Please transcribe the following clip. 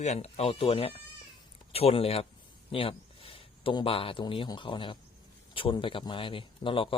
พื่อนเอาตัวเนี้ย ชนเลยครับ นี่ครับ ตรงบ่าตรงนี้ของเขานะครับ ชนไปกับไม้เลย แล้วเราก็